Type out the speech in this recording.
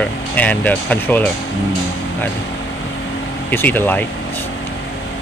And the controller. And you see the light.